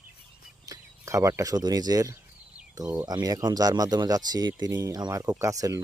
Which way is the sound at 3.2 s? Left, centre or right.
Right.